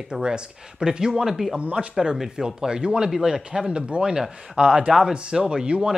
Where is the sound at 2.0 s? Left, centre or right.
Centre.